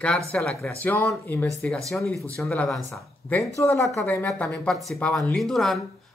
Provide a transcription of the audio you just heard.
A la creación, investigación y difusión de la danza. Dentro de la academia también participaban Lin Durán,